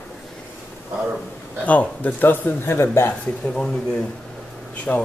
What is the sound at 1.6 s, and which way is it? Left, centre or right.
Speech, left.